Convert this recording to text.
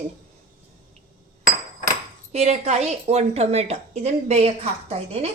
ಹೀರೆಕಾಯಿ, ಒಂದು ಟೊಮೆಟೊ, ಇದನ್ನು ಬೇಯಕ್ಕೆ ಹಾಕ್ತಾಯಿದ್ದೀನಿ.